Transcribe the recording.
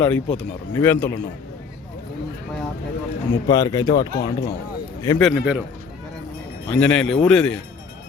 అడిగిపోతున్నారు. నువ్వెంతలో ఉన్నావు? 36కి అయితే పట్టుకో అంటున్నావు. ఏం పేరు నీ పేరు? ఆంజనేయులు. ఊరేది?